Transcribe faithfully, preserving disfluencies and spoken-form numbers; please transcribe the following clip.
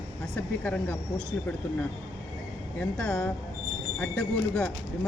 అసభ్యకరంగా పోస్టులు పెడుతున్నా, ఎంత అడ్డగోలుగా విమర్శ.